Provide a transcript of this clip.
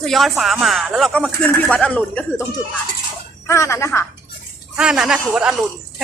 ยอดฟ้ามา แล้วเราก็มาขึ้นที่วัดอรุณก็คือตรงจุดนั้น ท่านั้นนะคะ ท่านั้นนะคือวัดอรุณใช่